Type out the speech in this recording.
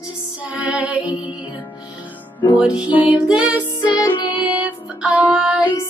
To say, would he listen if I